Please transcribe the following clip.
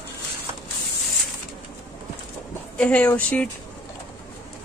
ये है वो शीट।